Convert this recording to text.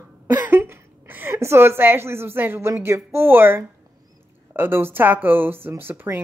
So it's actually substantial. Let me get 4 of those tacos, some Supreme.